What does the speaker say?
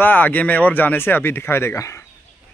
आगे में और जाने से अभी दिखाई देगा।